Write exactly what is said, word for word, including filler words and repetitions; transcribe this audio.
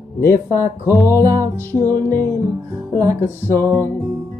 And if I call out your name like a song.